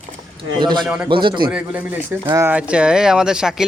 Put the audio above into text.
বলছো তুই? এগুলো মিলাইছে। হ্যাঁ, আচ্ছা, এই আমাদের শাকিল।